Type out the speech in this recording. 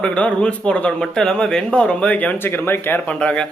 Rules போடுறதோட மட்டும் இல்லாம வெண்பா ரொம்பவே கவனிச்சுக்கிற மாதிரி கேர் பண்றாங்க.